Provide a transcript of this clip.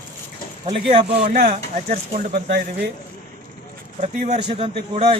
ಹಲಗೆ ಹಬ್ಬವನ್ನು ಆಚರಿಸಿಕೊಂಡು ಬರ್ತಾ ಇದ್ದೀವಿ. ಪ್ರತಿ ವರ್ಷದಂತೆ ಕೂಡ.